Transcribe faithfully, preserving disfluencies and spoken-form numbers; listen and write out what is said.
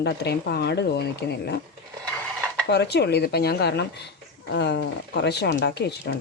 അത്രയും പാട് തോന്നിക്കുന്നില്ല. കുറച്ചേ ഉള്ളൂ ഇതിപ്പം ഞാൻ, കാരണം കുറച്ച് ഉണ്ടാക്കി വെച്ചിട്ടുണ്ട്.